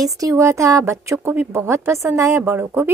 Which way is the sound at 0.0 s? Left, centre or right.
Right.